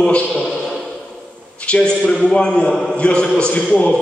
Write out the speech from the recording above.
Дошка в честь перебування Йосипа Сліпого.